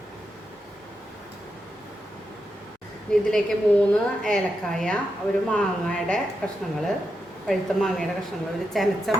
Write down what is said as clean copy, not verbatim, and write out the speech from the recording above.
ഇതിലേക്ക് 3 ഏലക്കായ, ഒരു മാങ്ങയുടെ കഷ്ണങ്ങൾ, പഴുത്ത മാങ്ങയുടെ കഷ്ണങ്ങൾ, ഒരു ചെനച്ച